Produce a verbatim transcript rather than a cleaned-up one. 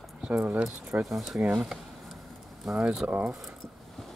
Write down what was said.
So let's try it once again. Now it's off.